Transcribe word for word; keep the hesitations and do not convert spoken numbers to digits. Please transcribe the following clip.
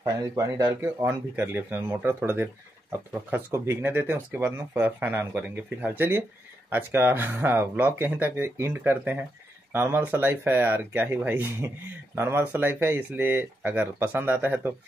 Finally पानी डाल के ऑन भी कर लिया फ्रेंड मोटर। थोड़ा देर अब थोड़ा खस को भीगने देते हैं, उसके बाद में फैन ऑन करेंगे। फिलहाल चलिए आज का व्लॉग यहीं तक एंड करते हैं। नॉर्मल सा लाइफ है यार, क्या ही भाई नॉर्मल सा लाइफ है, इसलिए अगर पसंद आता है तो।